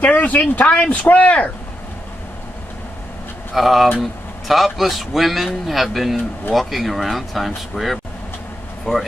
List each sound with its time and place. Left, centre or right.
0.0 s speech: left
0.7 s speech: centre
1.0 s speech: left
3.5 s a man's voice: centre